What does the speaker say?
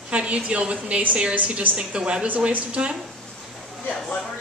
How do you deal with naysayers who just think the web is a waste of time? Yeah, well, I've already